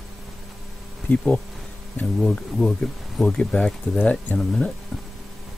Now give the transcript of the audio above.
People, and we'll get back to that in a minute.